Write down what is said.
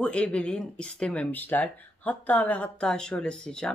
Bu evliliğin istememişler. Hatta ve hatta şöyle söyleyeceğim.